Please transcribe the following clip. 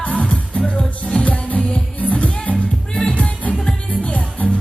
Прочь влияние извне, привыкайте к новизне.